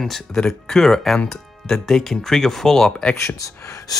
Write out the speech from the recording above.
That occur and that they can trigger follow-up actions.